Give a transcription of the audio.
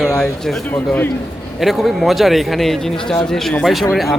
I just forgot. এটা খুবই মজার এখানে এই জিনিসটা যে সবাই সবাই।